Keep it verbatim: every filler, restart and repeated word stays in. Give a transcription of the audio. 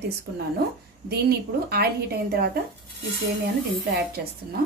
తీసుకున్నాను. దీన్ని ఇప్పుడు ఆయిల్ హీట్ అయిన తర్వాత ఈ సేమియాను దీంట్లో యాడ్ చేస్తున్నా.